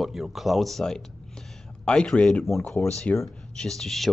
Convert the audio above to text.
Your cloud site. I created one course here just to show.